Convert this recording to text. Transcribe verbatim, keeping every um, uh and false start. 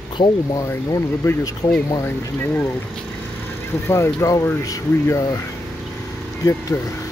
Coal mine, one of the biggest coal mines in the world. For five dollars, we uh, get to